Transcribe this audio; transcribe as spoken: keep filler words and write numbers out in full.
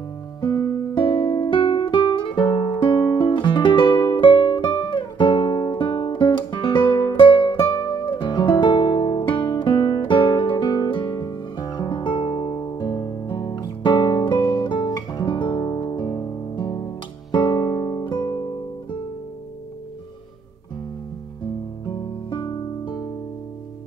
(no speech)